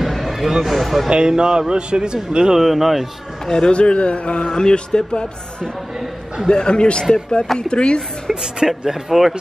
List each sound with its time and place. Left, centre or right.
0.0 s a sound: centre
0.7 s speech: centre
1.1 s speech: centre
2.6 s speech: centre
3.4 s speech: centre
4.5 s speech: centre
8.4 s speech: centre